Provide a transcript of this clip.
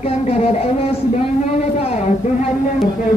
Kepada Allah Subhanahu wa Ta'ala, Tuhan yang.